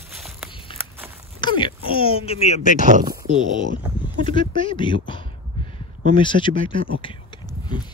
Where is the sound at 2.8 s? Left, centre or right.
Right.